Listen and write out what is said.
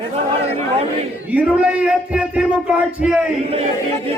இருளை ஏற்றிய திமுக ஆட்சியை.